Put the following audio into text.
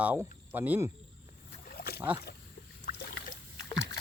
าวปลานิล มา